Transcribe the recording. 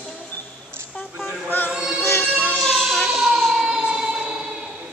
But there was.